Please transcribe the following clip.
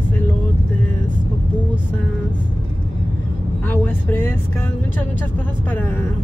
Elotes, pupusas, aguas frescas, muchas, muchas cosas para